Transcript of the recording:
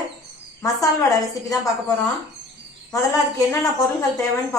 மசால் வடை recipe தான் பார்க்க போகிறோம். முதல்ல அதுக்கு என்னென்ன பொருள்கள் தேவைன்னு.